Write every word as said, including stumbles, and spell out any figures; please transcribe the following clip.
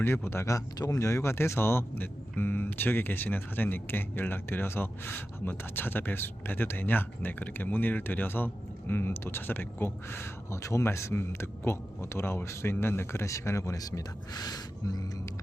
볼일 보다가 조금 여유가 돼서 네, 음, 지역에 계시는 사장님께 연락드려서 한번 다 찾아뵐 수, 뵈도 되냐, 네, 그렇게 문의를 드려서 음, 또 찾아뵙고 어, 좋은 말씀 듣고 어, 돌아올 수 있는 네, 그런 시간을 보냈습니다. 음,